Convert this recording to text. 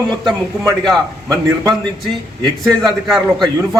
మొత్తం ముక్కుమ్మడిగా మరి నిర్బంధించి ఎక్సైజ్ అధికారులు ఒక యూనిఫామ్.